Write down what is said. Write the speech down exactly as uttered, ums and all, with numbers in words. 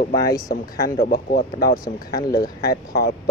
បាយសំខាន់របស់គាត់ផ្ដោតសំខាន់លើហេតុផល។